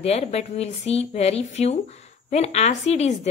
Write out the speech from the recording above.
There, but we will see very few. When acid is there.